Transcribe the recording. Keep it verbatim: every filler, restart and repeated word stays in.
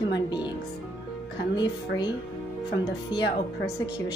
Human beings can live free from the fear of persecution.